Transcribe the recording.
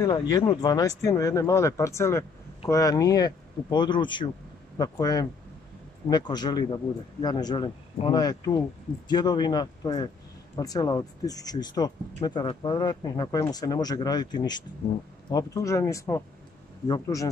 Jednu dvanaestinu jedne male parcele koja nije u području na kojem neko želi da bude. Ja ne želim. Ona je tu djedovina, to je parcela od 1100 metara kvadratnih na kojemu se ne može graditi ništa. Optuženi smo i optužen.